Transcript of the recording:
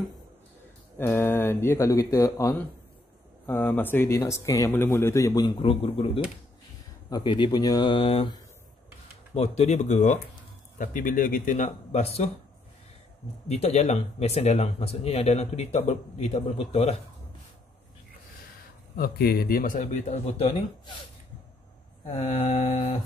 Dia kalau kita on, masa dia nak scan yang mula-mula tu, yang bunyi geruk-geruk-geruk tu, okey, dia punya motor dia bergerak, tapi bila kita nak basuh dia tak jalan, mesin jalan. Maksudnya yang dalam tu dia tak berputar lah. Okey, dia masalah bila tak berputar ni,